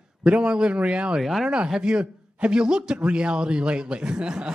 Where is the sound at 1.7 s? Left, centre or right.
Centre.